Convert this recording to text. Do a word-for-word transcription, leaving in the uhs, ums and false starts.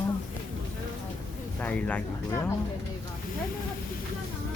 라일락이고요.